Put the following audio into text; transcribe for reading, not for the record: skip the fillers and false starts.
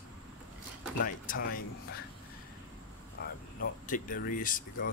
Night time. I'm not take the risk because.